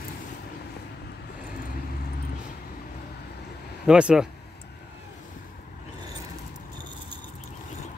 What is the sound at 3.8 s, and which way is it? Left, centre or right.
Speech, centre.